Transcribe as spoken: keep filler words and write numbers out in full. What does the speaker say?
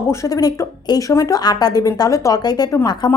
অবশ্যই দেবেন একটু, এই সময় একটু আটা দেবেন, তাহলে তরকারিটা একটু মাখা।